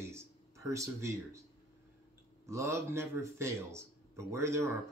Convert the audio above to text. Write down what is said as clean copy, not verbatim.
Perseveres. Love never fails, but where there are